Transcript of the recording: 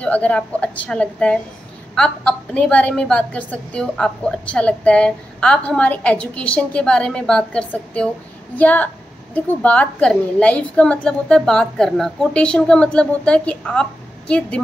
हो अगर आपको अच्छा लगता है। आप अपने बारे में बात कर सकते हो, आपको अच्छा लगता है। आप हमारी एजुकेशन के बारे में बात कर सकते हो, या देखो बात करनी है, लाइफ का मतलब होता है बात करना, कोटेशन का मतलब होता है कि आपके दिमाग।